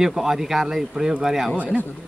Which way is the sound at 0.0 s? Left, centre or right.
Centre.